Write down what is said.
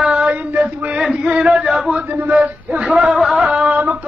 النسوين ينا لابد نمر الخرا.